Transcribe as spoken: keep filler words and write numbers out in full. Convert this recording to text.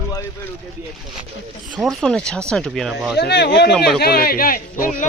સોળસો ને છાસઠ રૂપિયાના ભાવ છે. એક નંબર ક્વોલિટી, સોળસો.